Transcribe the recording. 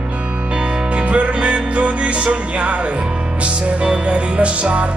Mi permetto di sognare, e se hai voglia di lasciarti.